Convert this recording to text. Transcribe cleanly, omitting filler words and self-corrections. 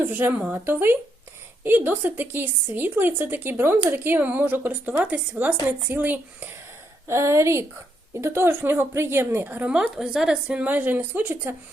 Вже матовий і досить такий світлий. Це такий бронзер, який я можу користуватись, власне, цілий рік. І до того ж в нього приємний аромат. Ось зараз він майже не свочиться.